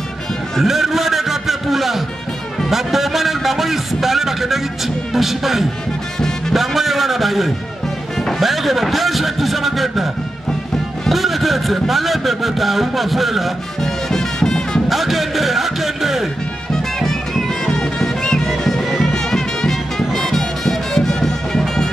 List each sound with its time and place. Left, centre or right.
0.6 s a sound: centre
2.7 s speech: centre
11.1 s speech: centre
14.1 s music: centre
14.9 s speech: centre
16.7 s music: centre